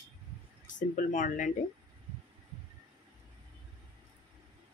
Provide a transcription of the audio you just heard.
Simple model అండి.